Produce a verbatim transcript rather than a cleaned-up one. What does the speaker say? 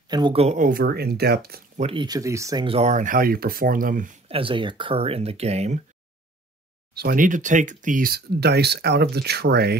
And we'll go over in depth what each of these things are and how you perform them as they occur in the game. So I need to take these dice out of the tray.